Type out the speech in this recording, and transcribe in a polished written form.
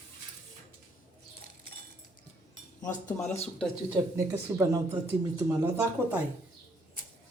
मस्त तुम्हाला सुकटाची चटणी कशी बनवतात ती मी तुम्हाला दाखवत आहे.